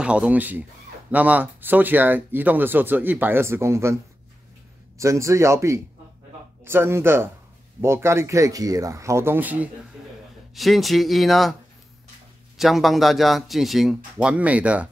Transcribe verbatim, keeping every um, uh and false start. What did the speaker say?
好东西。那么收起来移动的时候只有一百二十公分，整只摇臂真的无佮你客气的啦，好东西。星期一呢，将帮大家进行完美的。